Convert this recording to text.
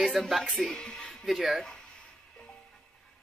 And backseat video.